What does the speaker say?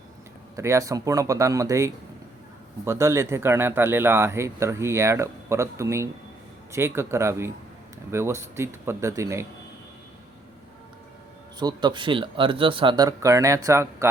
तर या संपूर्ण पदांमध्ये बदल येथे करण्यात आलेला आहे. तर ही ॲड परत तुम्ही चेक करावी व्यवस्थित पद्धतीने. सो तपशील, अर्ज सादर करण्याचा.